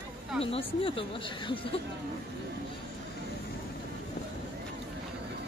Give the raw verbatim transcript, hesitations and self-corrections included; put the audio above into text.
У нас нету ваших.